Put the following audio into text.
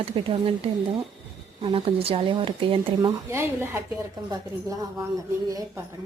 போயிட்டு வாங்கன்ட்டு இருந்தோம். ஆனால் கொஞ்சம் ஜாலியாகவும் இருக்குது. ஏன் தெரியுமா? ஏன் இவ்வளோ ஹாப்பியாக இருக்குன்னு பார்க்குறீங்களா? வாங்க நீங்களே பாருங்கள்.